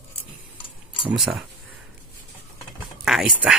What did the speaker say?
Vamos a... Ahí está.